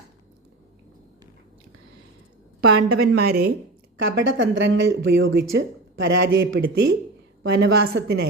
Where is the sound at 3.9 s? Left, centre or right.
Right.